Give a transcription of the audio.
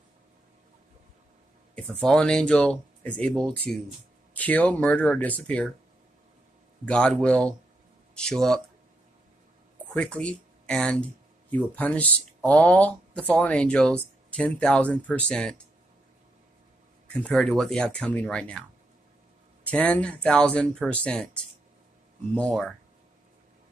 If a fallen angel is able to kill, murder, or disappear, God will show up quickly and he will punish all the fallen angels 10,000% compared to what they have coming right now. 10,000% more.